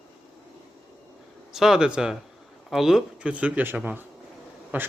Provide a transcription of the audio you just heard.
Sadəcə alıb köçüb yaşamaq.